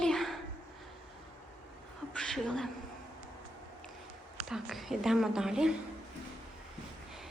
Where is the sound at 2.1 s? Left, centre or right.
Centre.